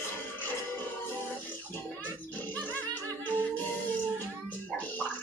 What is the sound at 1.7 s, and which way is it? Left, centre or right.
Music, left.